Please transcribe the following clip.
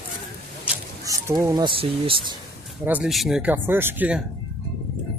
Что у нас есть? Различные кафешки.